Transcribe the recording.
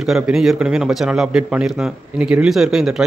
இருக்காரு அப்படின்னு ஏற்கனவே நம்ம சேனலில் அப்டேட் பண்ணியிருந்தேன். இன்னைக்கு ரிலீஸ் ஆயிருக்க இந்த.